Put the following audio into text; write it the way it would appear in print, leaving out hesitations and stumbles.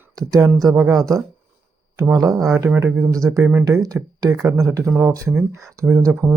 तर त्यानंतर बघा, आता तुम्हाला ऑटोमॅटिकली तुमचं जे पेमेंट आहे ते टेक करण्यासाठी तुम्हाला ऑप्शन येईल. तुम्ही तुमच्या फोन.